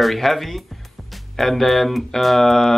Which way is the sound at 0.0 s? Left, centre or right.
Centre.